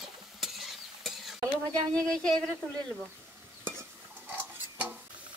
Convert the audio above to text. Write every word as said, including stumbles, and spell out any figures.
আলু ভাজা হয়ে গেছে, এবারে তুলে নেব।